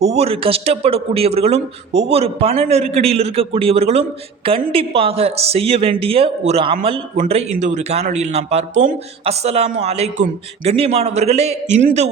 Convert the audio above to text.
ஒவ்வொரு கஷ்டப்படக்கூடியவர்களும், ஒவ்வொரு பண நெருக்கடியில் இருக்கக்கூடியவர்களும் கண்டிப்பாக செய்ய வேண்டிய ஒரு அமல் ஒன்றை இந்த ஒரு காணொளியில் நாம் பார்ப்போம். அஸ்ஸலாமு அலைக்கும். கண்ணியமானவர்களே, இந்த